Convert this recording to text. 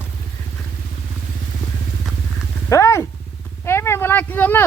เฮ้ย เอ้ย แม่งมาลายเกลือมเนอะ